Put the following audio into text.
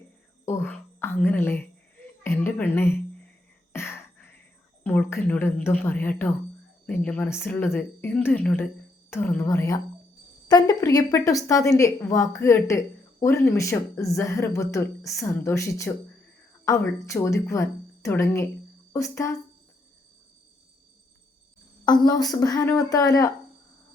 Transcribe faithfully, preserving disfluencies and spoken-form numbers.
ഓ, അങ്ങനല്ലേ എന്റെ പെണ്ണേ, മോൾക്ക് എന്നോട് എന്തും പറയാട്ടോ. നിന്റെ മനസ്സിലുള്ളത് എന്തും എന്നോട് തുറന്നു പറയാം. തന്റെ പ്രിയപ്പെട്ട ഉസ്താദിന്റെ വാക്ക് കേട്ട് ഒരു നിമിഷം സഹ്റ ബത്തൂൽ സന്തോഷിച്ചു. അവൾ ചോദിക്കുവാൻ തുടങ്ങി, ഉസ്താദ്, അള്ളാഹു സുബ്ഹാനഹു വതആല.